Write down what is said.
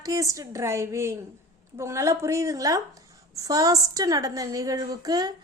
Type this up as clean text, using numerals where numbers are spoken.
Practiced driving. இப்போ உங்களுக்கு நல்லா புரியுதுங்களா? ஃபர்ஸ்ட் நடந்த நிகழ்வுக்கு.